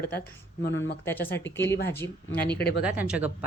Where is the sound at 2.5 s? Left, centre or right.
Left.